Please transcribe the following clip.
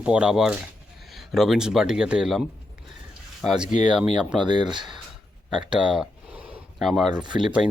পর আবার রবিন্স বাটিকাতে এলাম। আজকে আমি আপনাদের একটা আমার ফিলিপাইন।